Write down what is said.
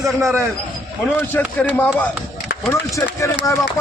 जगणार आहेत. म्हणून शेतकरी मायबापा.